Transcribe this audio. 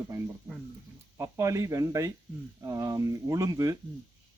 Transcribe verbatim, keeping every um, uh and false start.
பயன்படுத்தலாம். பயன்படுத்தலாம். பப்பாளி, வெண்டை, ம். ஆம், உளுந்து. ம்.